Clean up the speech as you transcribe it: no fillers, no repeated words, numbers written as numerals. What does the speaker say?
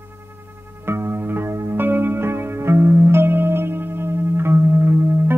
(no speech)